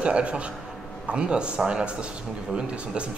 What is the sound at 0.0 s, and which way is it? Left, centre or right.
A man's voice, right.